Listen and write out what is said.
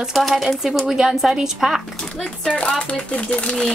Let's go ahead and see what we got inside each pack. Let's start off with the Disney